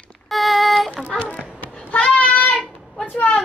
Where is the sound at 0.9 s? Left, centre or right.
Left.